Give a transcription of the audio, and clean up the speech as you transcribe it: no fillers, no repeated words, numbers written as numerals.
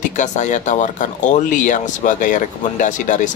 Ketika saya tawarkan oli yang sebagai rekomendasi dari